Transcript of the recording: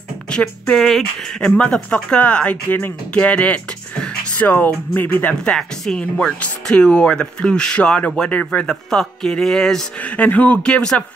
chip bag, and motherfucker, I didn't get it. So maybe the vaccine works too, or the flu shot, or whatever the fuck it is. And who gives a